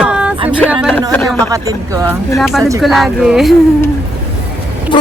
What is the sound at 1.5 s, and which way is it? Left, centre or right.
Speech, centre.